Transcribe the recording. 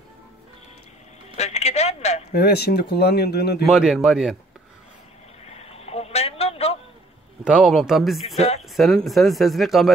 Eskiden mi? Evet, şimdi kullandığını diyor. Mariyen. Memnundum. Tamam ablam, tamam, biz senin sesini kamera.